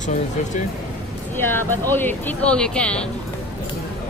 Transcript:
250? Yeah, but eat all you can.